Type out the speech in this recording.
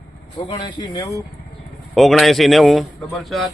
7990. 7990. 77.